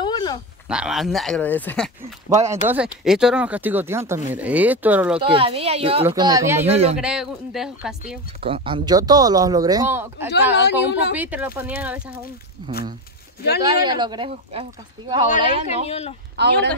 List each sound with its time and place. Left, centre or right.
0.0 s a sound: centre
0.7 s speech: centre
2.5 s speech: centre
5.2 s a woman's voice: right
6.7 s a woman's voice: right
7.0 s speech: centre
8.4 s speech: right
10.5 s speech: left
11.1 s speech: centre
13.6 s a woman's voice: centre
15.9 s speech: left
16.3 s speech: right